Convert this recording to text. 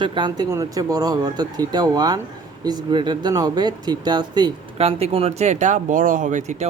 ক্রান্তিক কোণ হচ্ছে বড় হবে, অর্থাৎ theta one is greater than হবে থিটা সি। ক্রান্তিক কোণ হচ্ছে এটা বড় হবে, থিটা।